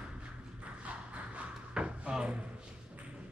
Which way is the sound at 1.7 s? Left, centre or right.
Right.